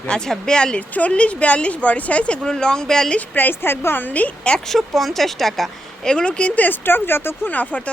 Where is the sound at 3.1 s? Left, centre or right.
Left.